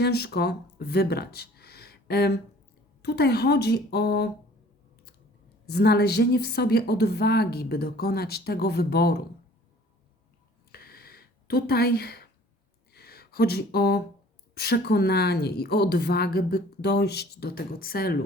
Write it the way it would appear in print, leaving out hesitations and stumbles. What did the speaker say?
Ciężko wybrać. Tutaj chodzi o znalezienie w sobie odwagi, by dokonać tego wyboru. Tutaj chodzi o przekonanie i o odwagę, by dojść do tego celu.